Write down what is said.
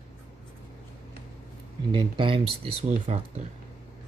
And then times this whole factor.